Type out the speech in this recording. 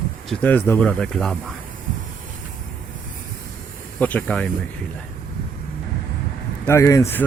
Czy to jest dobra reklama? Poczekajmy chwilę. Tak więc.